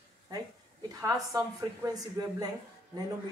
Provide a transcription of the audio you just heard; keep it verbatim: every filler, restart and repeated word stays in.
right? It has some frequency wavelength, nanometer.